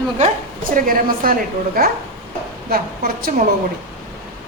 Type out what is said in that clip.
നമുക്ക് ഇച്ചിരി ഗരം മസാല ഇട്ട് കൊടുക്കാം. ഇതാ കുറച്ച് മുളക് പൊടി.